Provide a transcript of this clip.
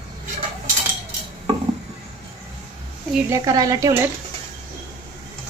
इडल्या करायला ठेवलेत.